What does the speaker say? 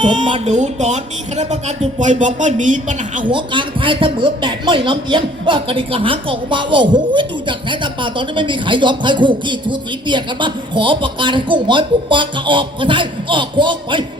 ชมมาดูตอนนี้คณะกรรมการจุดปล่อยบอกไม่มีปัญหาหัวกลางท้ายเสมอแบบไม่ลำเอียงว่ากระดิกกระหางก็ออกมาว่าโอ้โหดูจากสายตาป่าตอนนี้ไม่มีใครยอมใครคู่ขี้สูสีเบียดกันมาขอประกาศให้กุ้งหอยปุ๊บปากกระออกกระท้ายออกขวาออกไป